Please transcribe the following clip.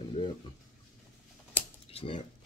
Snap.